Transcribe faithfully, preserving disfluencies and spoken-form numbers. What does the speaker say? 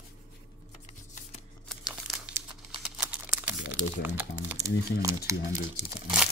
Yeah, those are uncommon. Anything in the two hundreds is uncommon.